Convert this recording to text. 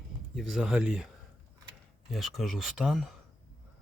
І взагалі, я ж кажу, стан.